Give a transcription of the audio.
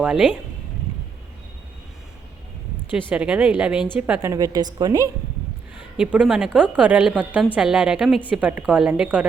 చూసారు కదా, ఇలా వేయించి పక్కన పెట్టేసుకొని ఇప్పుడు మనకు కొర్రలు మొత్తం చల్లారాక మిక్సీ పట్టుకోవాలండి. కొర్రలు.